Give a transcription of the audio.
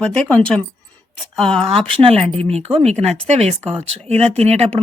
కొంచెం ఆప్షనల్ అండి, మీకు నచ్చితే వేసుకోవచ్చు. ఇలా తినేటప్పుడు.